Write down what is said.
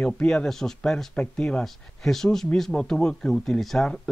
Miopía de sus perspectivas. Jesús mismo tuvo que utilizar